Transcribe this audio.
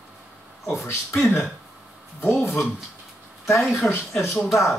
Over spinnen, wolven, tijgers en soldaten.